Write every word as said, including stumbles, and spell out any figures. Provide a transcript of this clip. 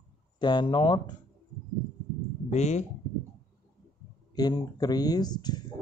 Cannot be increased.